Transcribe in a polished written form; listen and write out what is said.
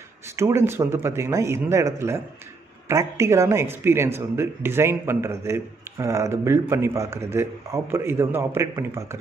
Students வந்து பார்த்திங்கன்னா இந்த இடத்துல ப்ராக்டிக்கலான எக்ஸ்பீரியன்ஸ் வந்து டிசைன் பண்ணுறது, அதை பில்ட் பண்ணி பார்க்குறது, இதை வந்து ஆப்ரேட் பண்ணி பார்க்குறது.